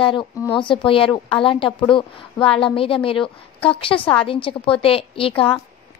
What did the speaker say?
మోసపోయారు. అలాంటప్పుడు వాళ్ళ మీద మీరు కక్ష సాధించకపోతే ఇక.